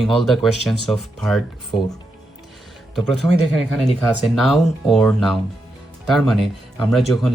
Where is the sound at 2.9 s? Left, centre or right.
Centre.